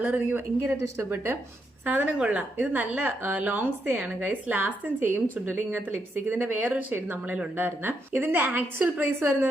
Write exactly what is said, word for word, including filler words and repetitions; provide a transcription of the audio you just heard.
Colour എനിക്ക് ഭയങ്കരമായിട്ട് ഇഷ്ടപ്പെട്ട്. സാധനം കൊള്ളാം. ഇത് നല്ല ലോങ് സ്റ്റേ ആണ് ഗൈസ്. ലാസ്റ്റും ചെയ്യും ചുണ്ടിൽ ഇങ്ങനത്തെ ലിപ്സ്റ്റിക്. ഇതിന്റെ വേറൊരു ഷെയ്ഡ് നമ്മളിൽ ഉണ്ടായിരുന്നു. ഇതിന്റെ ആക്ച്വൽ പ്രൈസ് വരുന്നത്.